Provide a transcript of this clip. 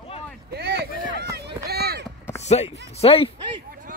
Safe, safe.